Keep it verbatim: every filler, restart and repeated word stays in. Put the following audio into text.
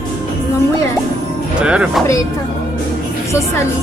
Uma mulher. Sério? Preta, socialista.